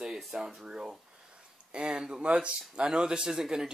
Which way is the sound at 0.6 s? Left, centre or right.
Right.